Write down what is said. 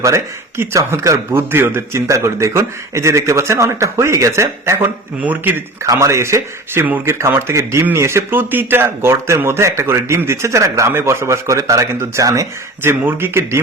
পারে। কি চমৎকার বুদ্ধি ওদের, চিন্তা করে দেখুন। এই যে দেখতে পাচ্ছেন অনেকটা হয়ে গেছে। এখন মুরগির খামারে এসে সেই মুরগির খামার থেকে ডিম নিয়ে এসে প্রতিটা গর্তের মধ্যে একটা করে ডিম দিচ্ছে। যারা গ্রামে বসবাস করে তারা কিন্তু জানে যে মুরগিকে ডিম